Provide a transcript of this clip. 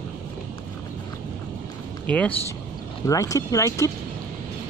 Yes, you like it? You like it?